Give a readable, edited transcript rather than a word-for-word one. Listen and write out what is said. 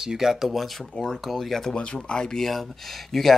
You got the ones from Oracle, you got the ones from IBM, you got